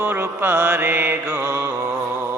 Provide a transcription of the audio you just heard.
পারে গো।